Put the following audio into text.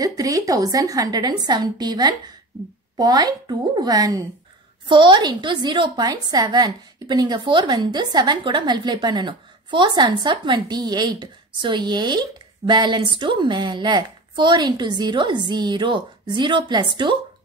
3171.21. 4 into 0.7. இப்போ நீங்க 4 வந்து 7 கூட மல்டிப்ளை பண்ணணும். 4 sevens are 28. So 8 balance 2 மேல. 4 into 0 0 0 plus 2.